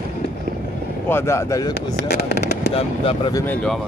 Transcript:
Pô, dali da cozinha dá pra ver melhor, mano.